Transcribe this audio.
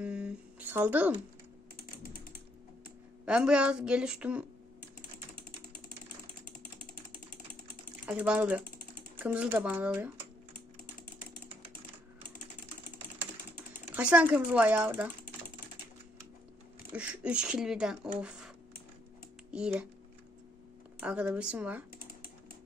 Saldıralım. Ben biraz geliştim. Herkes bana dalıyor. Kırmızı da bana dalıyor. Kaç tane kırmızı var ya orada? 3 kill birden. Of. İyiydi. Arkada bir isim var.